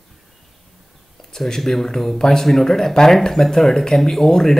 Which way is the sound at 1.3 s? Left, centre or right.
Centre.